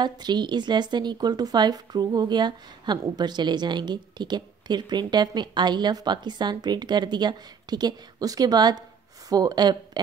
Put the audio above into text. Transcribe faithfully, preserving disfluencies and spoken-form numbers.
Three is less than equal to five true हो गया, हम ऊपर चले जाएंगे, ठीक है। फिर प्रिंट एफ में I love Pakistan print कर दिया, ठीक है। उसके बाद।